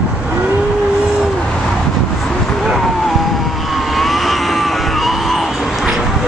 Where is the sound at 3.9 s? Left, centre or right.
Centre.